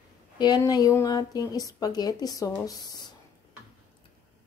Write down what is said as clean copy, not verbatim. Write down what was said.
Ayan na yung ating spaghetti sauce.